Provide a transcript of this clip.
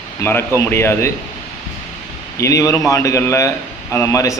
மறக்க முடியாது. இனி வரும் ஆண்டுகளில் அந்த மாதிரி.